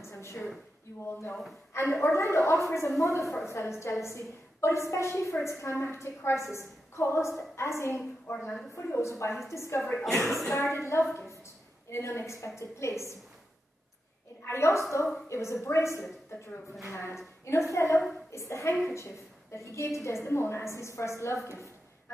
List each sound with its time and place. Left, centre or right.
0.1 s a sound: left
0.9 s speech: left
1.7 s a woman's voice: left
9.5 s a woman's voice: left
10.0 s speech: centre
10.5 s a woman's voice: left
14.5 s a woman's voice: left